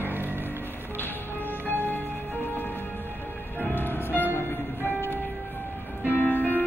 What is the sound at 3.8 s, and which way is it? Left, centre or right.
Music, left.